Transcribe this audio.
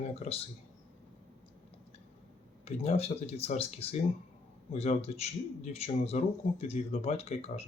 Краси. Піднявся тоді царський син, узяв дівчину за руку, підвів до батька й каже.